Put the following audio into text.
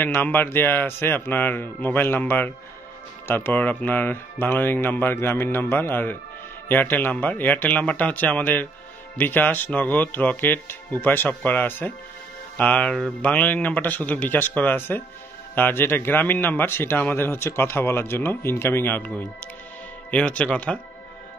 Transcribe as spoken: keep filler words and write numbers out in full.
Number দেওয়া আছে, আপনার মোবাইল নাম্বার, তারপর আপনার বাংলালিংক নাম্বার, গ্রামীণ নাম্বার আর Airtel number. Airtel নাম্বারটা হচ্ছে আমাদের বিকাশ, নগদ, রকেট, উপায় সব করা আছে। আর বাংলালিংক নাম্বারটা শুধু বিকাশ করা আছে। আর যেটা গ্রামীণ নাম্বার সেটা আমাদের হচ্ছে কথা বলার জন্য, ইনকামিং আউটগোয়িং। এই হচ্ছে কথা।